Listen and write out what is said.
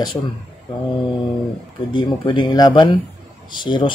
Kung pwede mo pwedeng ilaban, 0.